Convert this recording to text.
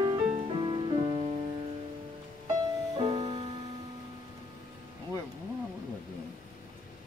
What am I doing?